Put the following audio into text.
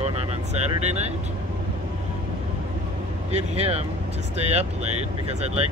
Going on Saturday night. Get him to stay up late because I'd like